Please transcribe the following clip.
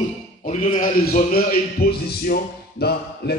On lui donnera les honneurs et une position dans les